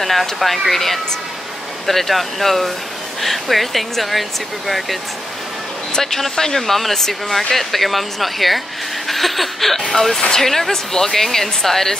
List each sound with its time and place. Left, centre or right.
0.0 s speech: centre
5.9 s speech: centre